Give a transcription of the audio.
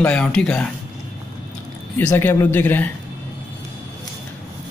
लाया हूँ, ठीक है। जैसा कि आप लोग देख रहे हैं।